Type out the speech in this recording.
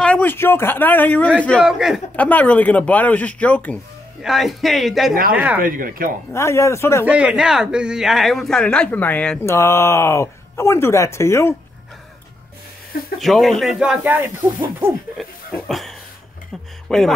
I was joking. Now how you really feel? You're joking. I'm not really going to bite. I was just joking. Yeah, you said that now. Now he's afraid you're going to kill him. No, yeah, that's what I look like. You say it now, because I almost had a knife in my hand. No, I wouldn't do that to you. Joe. Wait a minute.